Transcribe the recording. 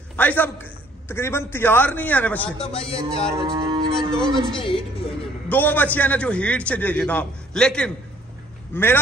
हाजी साहब, तकरीबन तैयार नहीं है बच्चे? तो भाई, ये तैयार बच्चे, इन्हें दो बच्चे हीट भी हुई। दो बच्चे ने जो हीट च जे जनाब, लेकिन मेरा।